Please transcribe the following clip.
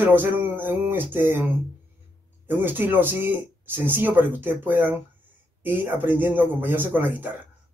Lo voy a hacer en un estilo así sencillo para que ustedes puedan ir aprendiendo a acompañarse con la guitarra.